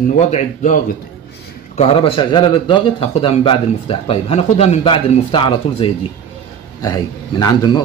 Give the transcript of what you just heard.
وضع الضاغط الكهرباء شغالة للضاغط، هاخدها من بعد المفتاح. طيب هناخدها من بعد المفتاح على طول زي دي اهي، من عند النقطة.